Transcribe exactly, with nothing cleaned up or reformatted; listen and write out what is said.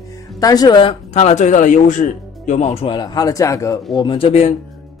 但是呢，它的最大的优势又冒出来了，它的价格我们这边。